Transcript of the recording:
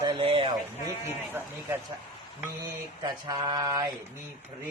ได้แล้ว มีขิง มีกระชาย มีพริก